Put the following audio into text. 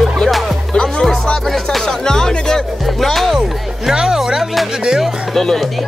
I'm really slapping this test shot. No, nigga. No, no, that wasn't the deal. Look, look, look.